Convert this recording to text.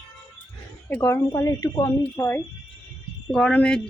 এই গরমকালে একটু কমই হয়। গরমে।